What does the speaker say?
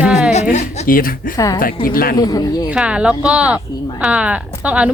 ช่ กรีด ค่ะ ภาษากรีดลั่น ค่ะ แล้วก็ต้องอนุ